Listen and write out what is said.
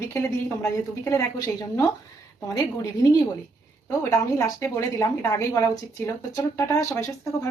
বিকেলে দিই, তোমরা যেহেতু বিকেলে দেখো সেই জন্য তোমাদের গুড ইভিনিংই বলি। তো ওটা আমি লাস্টে বলে দিলাম, এটা আগেই বলা উচিত ছিল। তো চলো টাটা, সবাই সুস্থ থাকো, ভালো।